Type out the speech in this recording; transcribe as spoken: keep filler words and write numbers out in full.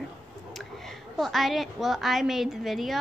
Well, I didn't, well, I made the video.